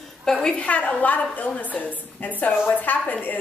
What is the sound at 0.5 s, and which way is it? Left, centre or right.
A woman's voice, left.